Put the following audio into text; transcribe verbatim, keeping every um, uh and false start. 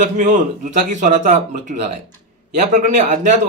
जखमी होऊन दुचाकी स्वाराचा मृत्यू झाला आहे. या प्रकरणी अज्ञात.